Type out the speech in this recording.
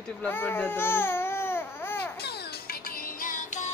యూట్యూబ్లో అప్లోడ్ చేద్దాం.